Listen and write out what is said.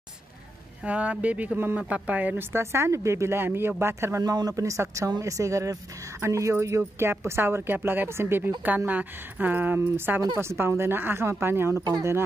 बेबीको मम्मा पापा हेर्नुहोस् त, सानो बेबीलाई हामी यो बाथरमा नुहाउन पनि सक्छौँ यसै गरेर। अनि यो क्याप, सावर क्याप लगाएपछि बेबीको कानमा साबुन पस्नु पाउँदैन, आँखामा पानी आउनु पाउँदैन।